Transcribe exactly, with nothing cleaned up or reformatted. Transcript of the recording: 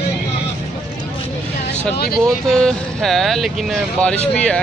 सर्दी बहुत है लेकिन बारिश भी है।